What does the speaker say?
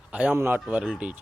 I am not world teacher.